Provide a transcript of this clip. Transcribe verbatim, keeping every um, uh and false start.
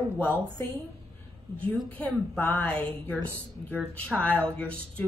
Wealthy, you can buy your, your child, your student.